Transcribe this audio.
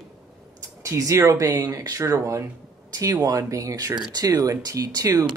T0 being extruder 1, T1 being extruder 2, and T2